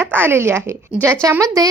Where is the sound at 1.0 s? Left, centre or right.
Right.